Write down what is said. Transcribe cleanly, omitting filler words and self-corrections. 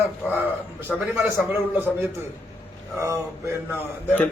ശബരിമല സമരമുള്ള സമയത്ത് പിന്നെ.